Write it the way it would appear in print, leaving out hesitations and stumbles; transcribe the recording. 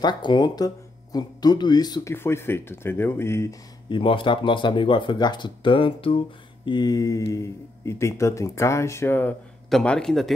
Conta com tudo isso que foi feito, entendeu? E mostrar pro nosso amigo, ó, foi gasto tanto e tem tanto em caixa. Tomara que ainda tenha.